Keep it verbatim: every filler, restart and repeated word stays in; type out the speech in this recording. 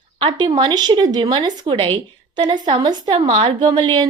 అట్టి మనుష్యుడు ద్విమనస్కుడై తన సమస్త మార్గములయందు.